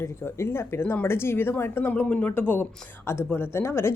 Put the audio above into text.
ഇല്ല. പിന്നെ നമ്മുടെ ജീവിതമായിട്ട് നമ്മൾ മുന്നോട്ട് പോകും. അതുപോലെ തന്നെ അവരെ.